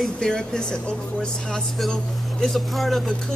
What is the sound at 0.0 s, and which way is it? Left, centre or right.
A woman's voice, centre.